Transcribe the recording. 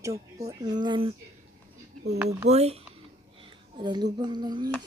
Copot dengan boy. Ada lubang dalam ni.